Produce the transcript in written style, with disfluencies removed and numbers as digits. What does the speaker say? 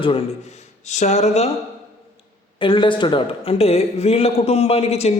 చూడండి, Sharada eldest daughter అంటే వీళ్ళ కుటుంబానికి చెందిన.